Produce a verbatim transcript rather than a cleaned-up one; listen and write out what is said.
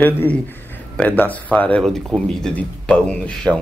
De pedaço farelo de comida, de pão no chão.